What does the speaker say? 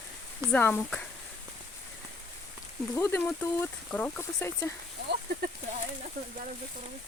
Замок. Блудимо тут, коровка пасеться. Правильно, зараз за корову.